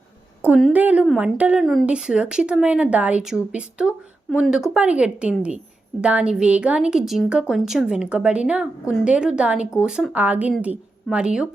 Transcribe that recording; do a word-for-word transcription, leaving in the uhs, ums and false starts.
కుందేలు మంటల నుండి సురక్షితమైన దారి చూపిస్తూ ముందుకు పరిగెత్తింది. దాని వేగానికి జింక కొంచెం వెనుకబడినా, కుందేలు దాని కోసం ఆగింది మరియు.